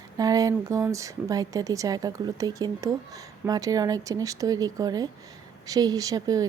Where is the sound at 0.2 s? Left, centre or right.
Centre.